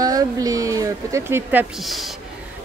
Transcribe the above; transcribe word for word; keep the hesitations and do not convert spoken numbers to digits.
Et euh, peut-être les tapis.